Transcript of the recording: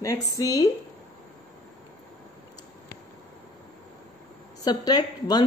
Next see, subtract 1.